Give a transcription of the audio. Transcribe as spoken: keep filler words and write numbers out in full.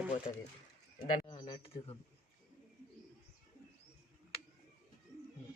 పోతుంది. దాన్ని నట్టు.